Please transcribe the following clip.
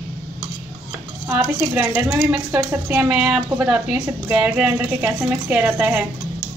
आप इसे ग्राइंडर में भी मिक्स कर सकते हैं। मैं आपको बताती हूँ इसे बगैर ग्राइंडर के कैसे मिक्स किया जाता है।